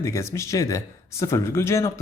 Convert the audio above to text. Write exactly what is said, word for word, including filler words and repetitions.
Kesmiş C D. sıfır virgül C nokta.